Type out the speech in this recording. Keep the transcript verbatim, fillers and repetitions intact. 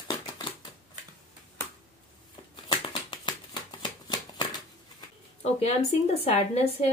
Okay, I'm seeing the sadness here.